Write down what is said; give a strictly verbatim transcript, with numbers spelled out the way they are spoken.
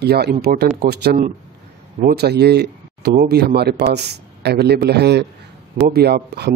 या important question वो चाहिए तो वो भी हमारे पास अवेलेबल हैं, वो भी आप हम।